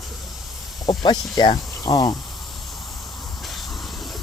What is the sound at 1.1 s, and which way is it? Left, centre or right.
Speech, left.